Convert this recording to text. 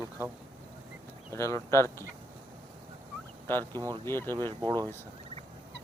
খাও। এটা হলো টার্কি, টার্কি মুরগি, এটা বেশ বড় হয়েছে।